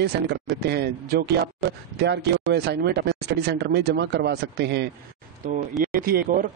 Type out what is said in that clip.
Sign कर देते हैं, जो कि आप तैयार किए हुए असाइनमेंट अपने स्टडी सेंटर में जमा करवा सकते हैं। तो ये थी एक और।